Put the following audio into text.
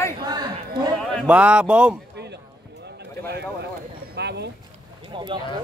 3-4.